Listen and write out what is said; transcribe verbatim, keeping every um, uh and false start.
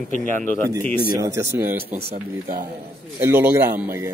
Impegnando tantissimo. Quindi, quindi non ti assumi le responsabilità. È l'ologramma che...